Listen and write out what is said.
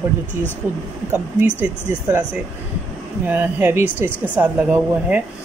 पर जो चीज़ खुद कंपनी स्टिच जिस तरह से हैवी स्टिच के साथ लगा हुआ है।